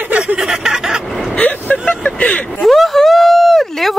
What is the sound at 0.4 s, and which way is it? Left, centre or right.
Snicker, centre.